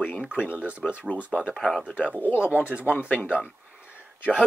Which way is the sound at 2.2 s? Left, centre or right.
Left.